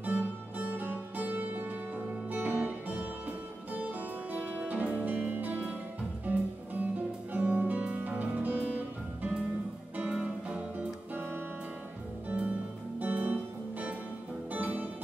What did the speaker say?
(no speech)